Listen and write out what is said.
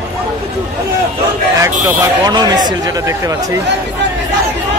এক দফা গণমিছিল যেটা দেখতে পাচ্ছি।